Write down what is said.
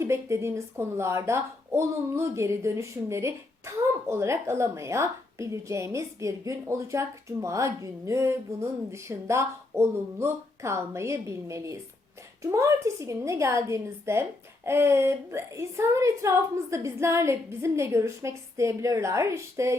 Beklediğimiz konularda olumlu geri dönüşümleri tam olarak alamayabileceğimiz bir gün olacak Cuma günü. Bunun dışında olumlu kalmayı bilmeliyiz. Cumartesi gününe geldiğimizde insanlar etrafımızda bizimle görüşmek isteyebilirler. İşte.